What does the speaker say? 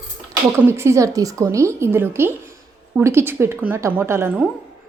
ఒక mixie jar తీసుకొని ఇందులోకి ఉడికించి పెట్టుకున్న టమోటాలను.